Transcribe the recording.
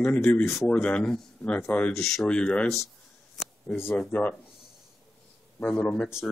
I'm going to do before then, and I thought I'd just show you guys, is I've got my little mixer.